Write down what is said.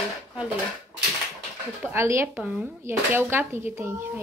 Ali, ó. Ali é pão e aqui é o gatinho que tem.